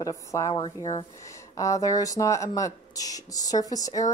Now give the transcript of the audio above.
Bit of flour here. There's not a much surface area.